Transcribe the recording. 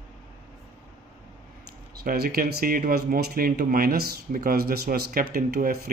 So as you can see, it was mostly into minus because this was kept into a